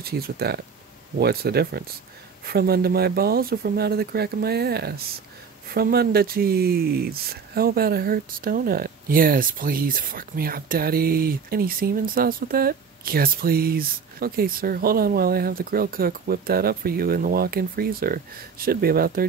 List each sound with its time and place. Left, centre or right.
0.0 s speech: right